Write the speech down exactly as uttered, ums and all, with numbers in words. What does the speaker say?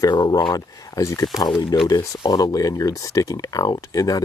Ferro rod, as you could probably notice, on a lanyard sticking out, and that